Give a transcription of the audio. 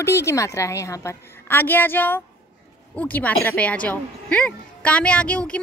ई की मात्रा है यहाँ पर। आगे आ जाओ, ऊ की मात्रा पे आ जाओ। का में आगे ऊ की।